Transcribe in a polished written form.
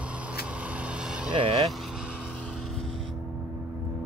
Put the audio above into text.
Yeah.